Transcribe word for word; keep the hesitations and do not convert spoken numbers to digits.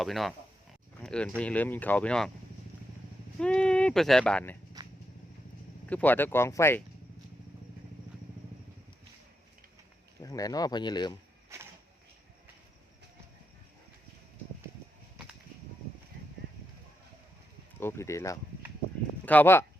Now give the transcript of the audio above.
พี่น้อง เอิ้นเพิ่นเหลือมกินข้าวพี่น้อง อื้อไปใส่บาทเนี่ย คือพอแต่กองไฟ ทางไหนน้อพ่อใหญ่เหลิม โอ้พี่เดเล่า ข้าวพ่อ